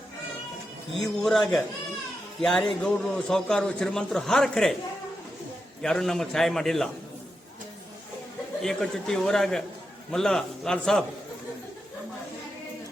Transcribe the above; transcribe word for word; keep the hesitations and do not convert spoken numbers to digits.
ಈ ಊರಾಗ ಯಾರೇ ಗೌಡರು, ಸಾವ್ಕಾರರು, ಶ್ರೀಮಂತರು ಹಾರ ಖರೆ, ಯಾರೂ ನಮಗೆ ಸಹಾಯ ಮಾಡಿಲ್ಲ. ಏಕಚುತಿ ಊರಾಗ ಮುಲ್ಲಾ ಲಾಲ್ ಸಾಬ್.